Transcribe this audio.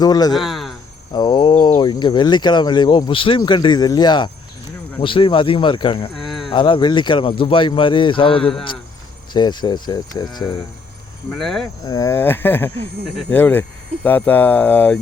ஊரில் இது. ஓ, இங்கே வெள்ளிக்கிழமை இல்லை. ஓ, முஸ்லீம் கண்ட்ரி இது இல்லையா? முஸ்லீம் அதிகமாக இருக்காங்க. அதனால் வெள்ளிக்கிழமை துபாய் மாதிரி சவுதி. சரி சரி சரி சரி சரி. எப்படி தாத்தா?